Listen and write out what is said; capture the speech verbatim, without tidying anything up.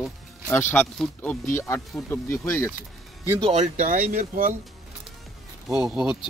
সাত ফুট অবধি আট ফুট অবধি হয়ে গেছে, কিন্তু অল টাইমের ফল হচ্ছে।